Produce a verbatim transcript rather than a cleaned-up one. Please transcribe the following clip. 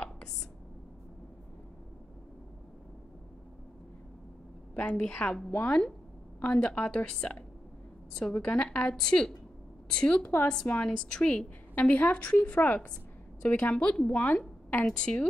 When we have one on the other side. So we're gonna add two. two plus one is three, and we have three frogs. So we can put one and two.